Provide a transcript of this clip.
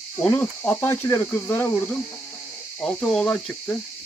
Onu Apache'leri kızlara vurdum. 6 oğlan çıktı.